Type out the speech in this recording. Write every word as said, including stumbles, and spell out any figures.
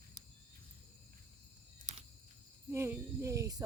นี่นี่อีก